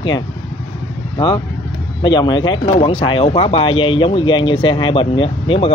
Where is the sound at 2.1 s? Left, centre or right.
Centre.